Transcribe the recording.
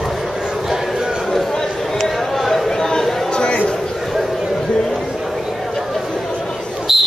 Change.